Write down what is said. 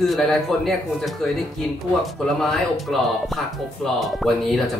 คือหลายๆคนเนี่ยคงจะเคยได้กินพวกผลไม้อบกรอบผักอบกรอบวันนี้เราจะ